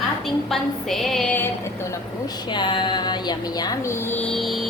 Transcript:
Ating pansit. Ito na po siya. Yummy, yummy.